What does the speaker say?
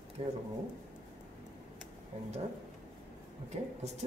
Okay, remove, enter. Okay, first.